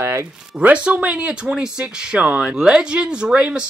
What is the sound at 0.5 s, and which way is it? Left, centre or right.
Speech, centre.